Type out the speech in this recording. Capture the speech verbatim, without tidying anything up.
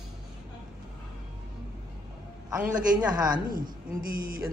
Ang lagay niya honey, hindi.